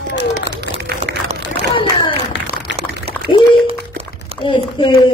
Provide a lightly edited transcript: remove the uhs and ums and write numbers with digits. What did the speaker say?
Hola. Y